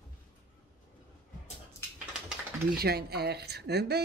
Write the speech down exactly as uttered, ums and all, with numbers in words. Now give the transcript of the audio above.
Die zijn echt een beetje.